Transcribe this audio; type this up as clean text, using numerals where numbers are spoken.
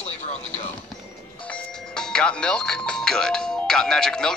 Flavor on the go. Got milk? Good. Got magic milk?